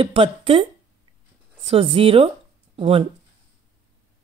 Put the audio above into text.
10, so 0 1.